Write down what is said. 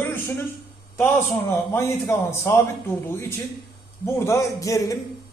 Görürsünüz. Daha sonra manyetik alan sabit durduğu için burada gerilim